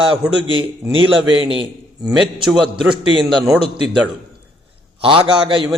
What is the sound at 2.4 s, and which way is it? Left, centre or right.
Speech, centre.